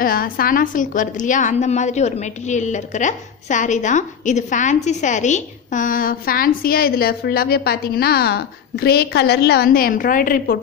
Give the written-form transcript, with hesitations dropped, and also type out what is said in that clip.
சானா silk வருது இல்லையா, அந்த மாதிரி ஒரு மெட்டீரியலில் இருக்கிற saree தான் இது. Fancy saree. ஃபேன்சியாக இதில் ஃபுல்லாகவே பார்த்தீங்கன்னா க்ரே கலரில் வந்து எம்ப்ராய்டரி.